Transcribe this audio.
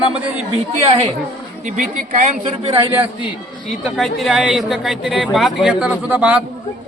मनामध्ये जी भीती आहे ती भीती कायमस्वरूपी राहिली असती. इथं काहीतरी आहे, इथं काहीतरी आहे. भात घेताना सुद्धा भात.